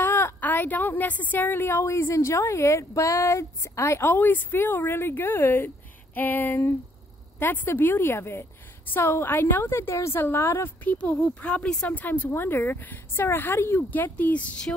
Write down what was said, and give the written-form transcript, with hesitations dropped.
I don't necessarily always enjoy it, but I always feel really good. And that's the beauty of it. So I know that there's a lot of people who probably sometimes wonder, Sarah, how do you get these children?